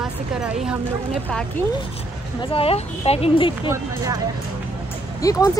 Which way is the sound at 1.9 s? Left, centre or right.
Left.